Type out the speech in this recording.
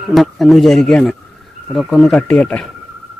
എന്ന് വിചാരിക്കുകയാണ്. അതൊക്കെ ഒന്ന് കട്ട് ചെയ്യട്ടെ.